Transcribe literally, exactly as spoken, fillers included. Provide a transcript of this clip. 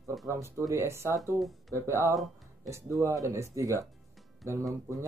Program studi S satu, P P R, S dua, dan S tiga, dan mempunyai